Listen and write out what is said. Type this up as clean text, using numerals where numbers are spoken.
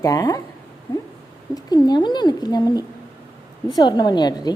കുഞ്ഞാമണിയാണ്, കുഞ്ഞാമണി. ഇത് സ്വർണ്ണമണിയാട്ടി.